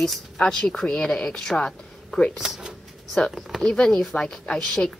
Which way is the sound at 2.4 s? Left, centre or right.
Centre.